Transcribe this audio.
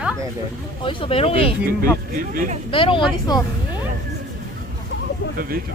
네네. 어딨어 메롱이? 메롱 어딨어?